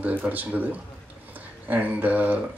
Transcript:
கிடச்சிருந்தது. And.